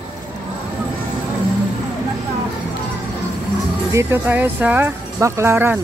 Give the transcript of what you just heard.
Dito tayo sa Baclaran.